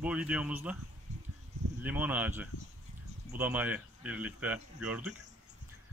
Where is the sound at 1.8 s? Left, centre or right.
Centre.